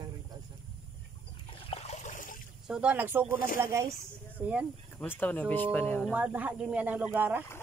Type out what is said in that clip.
So doon nagsugod na sila, guys. So yan. Kumusta man yung fish pan niya? Umadaha gimi ang lugar ah.